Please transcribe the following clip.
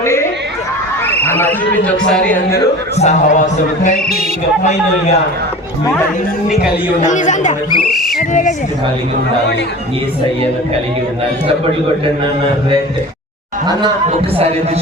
అన్న చూపించి ఒకసారి అందరూ సహవాసం. Thank you. ఇంకా ఫైనల్ గా మీరన్ని కలిగి ఉండాలి, మనకు క్రీస్తు కలిగి ఉండాలి, యేసయ్యను కలిగి ఉండాలి. చప్పట్లు కొట్టండి అన్న. రెడ్ అన్న ఒక్కసారి.